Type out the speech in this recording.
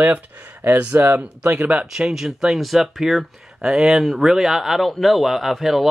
Left as thinking about changing things up here. And really, I don't know. I've had a lot.